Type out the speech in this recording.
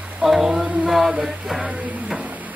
Old mother carry me.